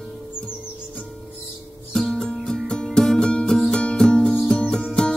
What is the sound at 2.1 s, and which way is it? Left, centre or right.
Music, centre.